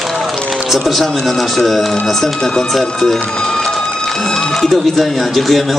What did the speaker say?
Zapraszamy na nasze następne koncerty i do widzenia. Dziękujemy.